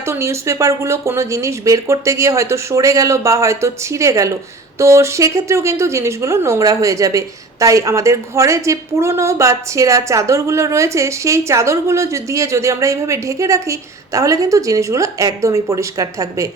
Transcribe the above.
তো নিউজ পেপারগুলো কোনো জিনিস বের করতে গিয়ে হয়তো সরে গেল বা হয়তো ছিঁড়ে গেল, তো সেক্ষেত্রেও কিন্তু জিনিসগুলো নোংরা হয়ে যাবে। তাই আমাদের ঘরে যে পুরনো বা ছেঁড়া চাদরগুলো রয়েছে, সেই চাদরগুলো দিয়ে যদি আমরা এইভাবে ঢেকে রাখি, তাহলে কিন্তু জিনিসগুলো একদমই পরিষ্কার থাকবে।